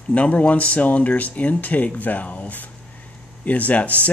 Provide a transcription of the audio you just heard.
Number one cylinder's intake valve is at